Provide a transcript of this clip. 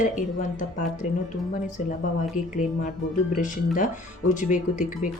ಇರುವಂಥ ಪಾತ್ರೆನೂ ತುಂಬಾ ಸುಲಭವಾಗಿ ಕ್ಲೀನ್ ಮಾಡ್ಬೋದು. ಬ್ರಷಿಂದ ಉಜ್ಜಬೇಕು, ತಿಕ್ಕಬೇಕು.